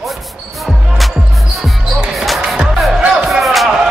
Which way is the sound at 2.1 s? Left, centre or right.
Centre.